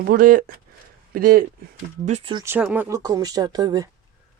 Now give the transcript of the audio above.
Buraya bir de bir sürü çakmaklık koymuşlar tabi.